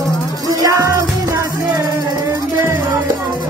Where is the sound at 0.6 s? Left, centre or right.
Right.